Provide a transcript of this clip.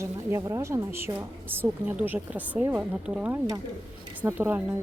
Я вражена, що сукня дуже красива, натуральна, з натуральною.